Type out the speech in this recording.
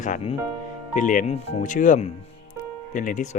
ขัน เป็นเหรียญหูเชื่อม เป็นเหรียญที่สวย